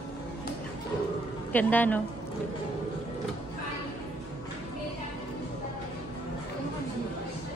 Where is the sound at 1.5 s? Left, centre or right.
Centre.